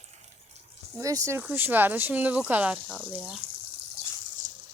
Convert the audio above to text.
Bir sürü kuş vardı. Şimdi bu kadar kaldı ya.